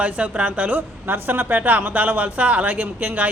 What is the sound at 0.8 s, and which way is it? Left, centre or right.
A man's voice, right.